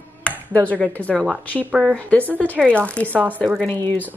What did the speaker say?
Those are good because they're a lot cheaper. This is the teriyaki sauce that we're gonna use.